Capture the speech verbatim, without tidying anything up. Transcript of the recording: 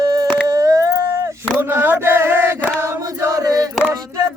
সোনা দেহে ঘাম ঝরে। কষ্টে।